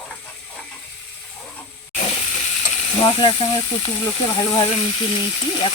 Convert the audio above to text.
মশলার সঙ্গে কচুগুলোকে ভালোভাবে মিশিয়ে নিয়েছি।